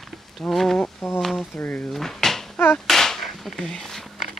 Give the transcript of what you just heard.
Don't fall through. Ah, okay.